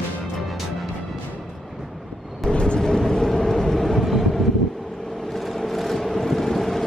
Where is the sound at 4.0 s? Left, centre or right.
Centre.